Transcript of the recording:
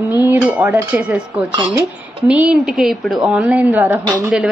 మీరు ఆర్డర్ చేసేసుకోవచ్చండి. మీ ఇంటికి ఇప్పుడు ఆన్లైన్ ద్వారా హోమ్ డెలివరీ.